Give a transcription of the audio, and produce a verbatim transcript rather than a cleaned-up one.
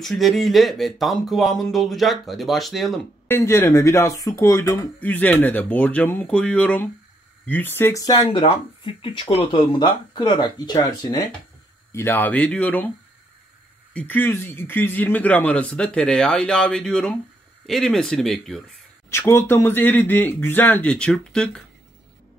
Ölçüleriyle ve tam kıvamında olacak. Hadi başlayalım. Tencereme biraz su koydum. Üzerine de borcamımı koyuyorum. yüz seksen gram sütlü çikolatamı da kırarak içerisine ilave ediyorum. iki yüz iki yüz yirmi gram arası da tereyağı ilave ediyorum. Erimesini bekliyoruz. Çikolatamız eridi. Güzelce çırptık.